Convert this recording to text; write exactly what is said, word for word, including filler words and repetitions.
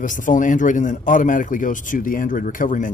Us the phone Android and then automatically goes to the Android recovery menu.